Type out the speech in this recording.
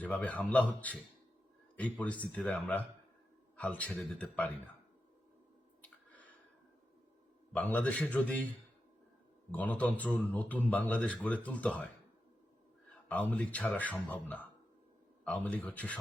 যেভাবে হামলা হচ্ছে, এই পরিস্থিতিতে আমরা হাল ছেড়ে দিতে পারি না। বাংলাদেশে যদি গণতন্ত্র, নতুন বাংলাদেশ গড়ে তুলতে হয়, আওয়ামী লীগ ছাড়া সম্ভব না। আওয়ামী লীগ হচ্ছে।